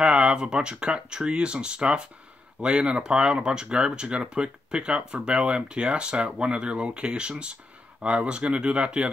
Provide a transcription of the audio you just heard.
Have a bunch of cut trees and stuff laying in a pile and a bunch of garbage I got to pick up for BellMTS at one of their locations. I was going to do that the other